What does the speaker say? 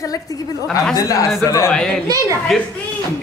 خلاك تجيب القطة؟ أنا حاسس ان دول بقوا عيالي. جبت.